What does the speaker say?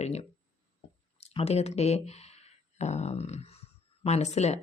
കഴിഞ്ഞു. അദ്ദേഹത്തിന്റെ മനസ്സിൽ.